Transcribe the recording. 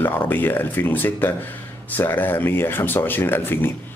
العربية 2006 سعرها 125 ألف جنيه.